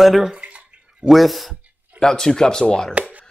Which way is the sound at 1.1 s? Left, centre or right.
Centre.